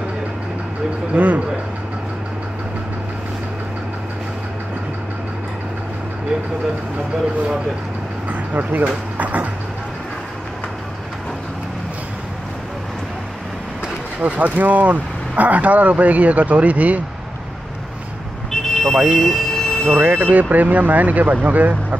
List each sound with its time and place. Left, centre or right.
1.1 s speech: right
8.3 s vehicle: right
9.2 s speech: right
14.2 s speech: right
18.5 s vehicle: centre
18.9 s speech: centre
19.5 s a sound: centre
19.9 s speech: right